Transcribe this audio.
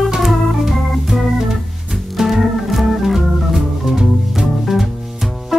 (no speech)